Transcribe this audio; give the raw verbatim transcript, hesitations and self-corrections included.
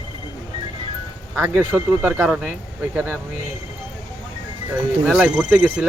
আগের শত্রুতার কারণে ওইখানে আমি ওই মেলায় ঘুরতে গেছিলাম।